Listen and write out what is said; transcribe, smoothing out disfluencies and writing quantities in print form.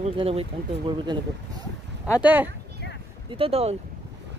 We're gonna wait until where we're gonna go. Ate! Dito doon.